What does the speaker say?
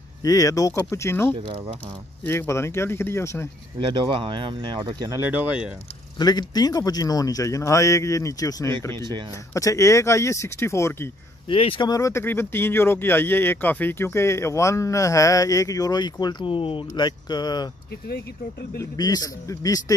ये है दो कैपुचिनो, हाँ। एक पता नहीं क्या लिख दिया उसने, लेडोवा। हाँ हमने ऑर्डर किया ना, लेडोवा ही है, लेकिन 3 कैपुचिनो होनी चाहिए ना। हाँ एक ये नीचे उसने एंटर की। हाँ। अच्छा एक आई है 64 की, ये इसका मतलब है तकरीबन 3 यूरो की आई है एक काफ़ी, क्योंकि 1 है 1 euro equal to like कितने की टोटल बिल? 20।